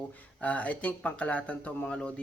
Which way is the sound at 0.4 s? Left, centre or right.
Left.